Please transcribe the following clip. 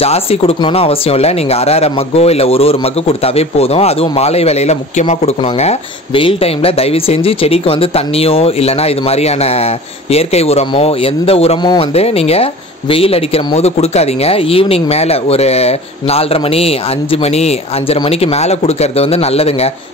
ஜாஸ்தி கொடுக்கணும்னு அவசியம் இல்லை. நீங்கள் அரை அரை மக்கோ இல்லை ஒரு ஒரு மக்கு கொடுத்தாவே போதும். அதுவும் மாலை வேளையில் முக்கியமாக கொடுக்கணுங்க. வெயில் டைமில் தயவு செஞ்சு செடிக்கு வந்து தண்ணியோ இல்லைனா இது மாதிரியான இயற்கை உரமோ எந்த உரமோ வந்து நீங்கள் வெயில் அடிக்கிற போது கொடுக்காதீங்க. ஈவினிங் மேலே ஒரு 4:30 மணி 5 மணி 5:30 மணிக்கு மேலே கொடுக்கறது வந்து நல்லதுங்க.